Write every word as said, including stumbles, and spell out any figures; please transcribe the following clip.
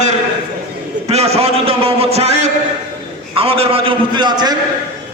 প্রিয় সহযোদ্ধা মোহাম্মদ সাহেব আমাদের মাঝে উপস্থিত আছেন।